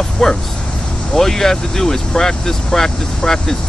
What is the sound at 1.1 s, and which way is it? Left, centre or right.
Speech, centre.